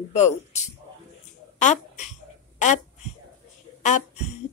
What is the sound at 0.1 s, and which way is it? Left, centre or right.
Speech, left.